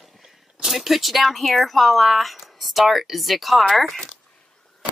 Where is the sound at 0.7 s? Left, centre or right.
Centre.